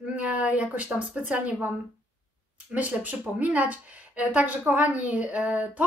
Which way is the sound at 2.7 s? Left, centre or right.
Centre.